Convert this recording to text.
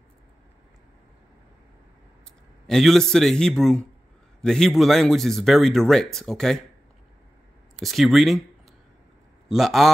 And you listen to the Hebrew. The Hebrew language is very direct, okay? Let's keep reading. La'a.